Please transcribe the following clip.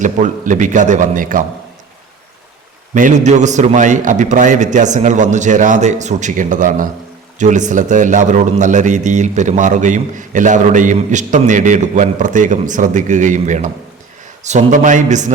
ചിലപ്പോൾ ലഭിക്കാതെ വന്നേക്കാം. മേലുദ്യോഗസ്ഥരുമായി അഭിപ്രായ വ്യത്യാസങ്ങൾ വന്നു ചേരാതെ സൂക്ഷിക്കേണ്ടതാണ്. ജോലിസ്ഥലത്ത് എല്ലാവരോടും നല്ല രീതിയിൽ പെരുമാറുകയും എല്ലാവരുടെയും ഇഷ്ടം നേടിയെടുക്കുവാൻ പ്രത്യേകം ശ്രദ്ധിക്കുകയും വേണം. സ്വന്തമായി ബിസിനസ്.